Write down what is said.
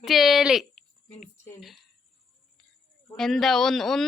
എന്താ ഒന്ന്.